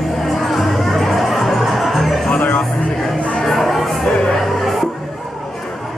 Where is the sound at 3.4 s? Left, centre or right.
Centre.